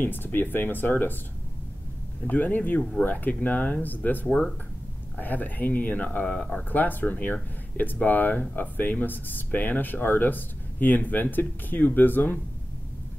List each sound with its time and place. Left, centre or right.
0.0 s speech: left
2.2 s speech: left